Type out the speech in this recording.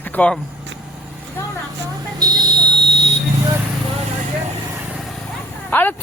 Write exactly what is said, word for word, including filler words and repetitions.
কম। আরে।